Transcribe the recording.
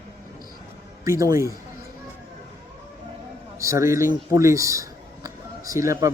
Pinoy, sariling pulis, sila pa.